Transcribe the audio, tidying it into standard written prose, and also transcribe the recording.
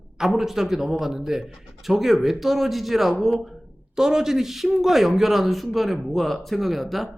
아무렇지도 않게 넘어갔는데 저게 왜 떨어지지라고 떨어지는 힘과 연결하는 순간에 뭐가 생각이 났다?